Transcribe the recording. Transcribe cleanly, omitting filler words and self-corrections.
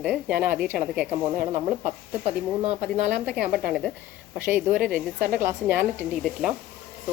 ഞാൻ ആദ്യമായിട്ടാണ് അത് കേൾക്കാൻ പോകുന്നത്. കാരണം നമ്മൾ 10, 13, 14-ാമത്തെ ക്യാമ്പായിട്ടാണിത്. പക്ഷേ ഇതുവരെ രഞ്ജിത്ത് സാറിന്റെ ക്ലാസ് ഞാൻ അറ്റൻഡ് ചെയ്തിട്ടില്ല.